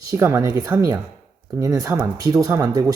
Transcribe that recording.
C가 만약에 3이야. 그럼 얘는 3 안, B도 3 안 되고.